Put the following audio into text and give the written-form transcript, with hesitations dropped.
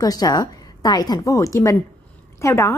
Cơ sở tại thành phố Hồ Chí Minh. Theo đó,